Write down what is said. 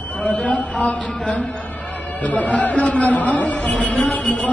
رجاء حار جدا. وقد تم الأمر. رجاء.